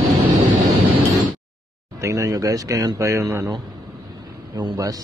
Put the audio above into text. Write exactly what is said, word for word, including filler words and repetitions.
Tingnan nyo guys, ngayon pa yung ano, yung bus.